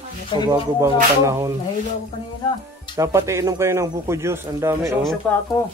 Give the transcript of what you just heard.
Pabago-bagong panahon. Nahilo ako kanina. Dapat iinom kayo ng buko juice. Ang dami, oh. Nasusuka ako.